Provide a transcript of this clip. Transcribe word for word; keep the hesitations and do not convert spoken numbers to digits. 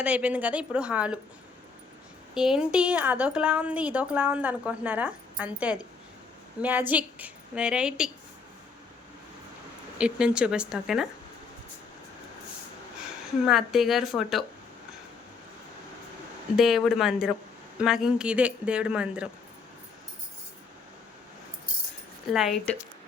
అది అయిపోయింది కదా, ఇప్పుడు హాలు. ఏంటి అదొకలా ఉంది ఇదొకలా ఉంది అనుకుంటున్నారా? అంతే, అది మ్యాజిక్ వెరైటీ. ఇటు నుంచి చూపిస్తా, ఓకేనా? మా అత్తయ్య గారి ఫోటో, దేవుడి మందిరం. మాకు ఇంక ఇదే దేవుడి మందిరం. లైట్.